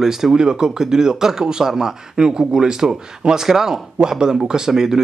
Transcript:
Weliba koobka dunida qarka u saarnaa inuu ku guuleysto. Mascherano wax badan buu ka sameeyey dunida.